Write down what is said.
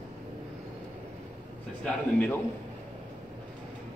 So start in the middle.